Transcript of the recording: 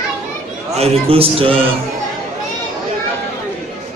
I request.